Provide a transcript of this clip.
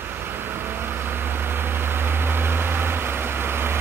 (no speech)